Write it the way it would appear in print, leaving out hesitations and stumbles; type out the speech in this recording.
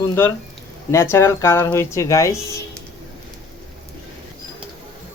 সুন্দর natural colour হয়েছে guys.